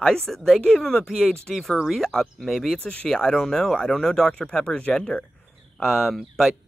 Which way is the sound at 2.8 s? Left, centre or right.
Left.